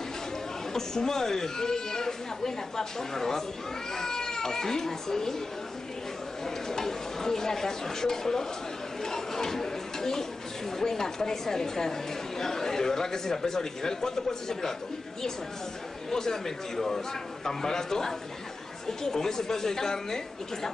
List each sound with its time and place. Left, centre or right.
0.7 s speech: centre
6.4 s stir: centre
9.0 s chatter: centre
10.8 s speech: centre
16.1 s speech: centre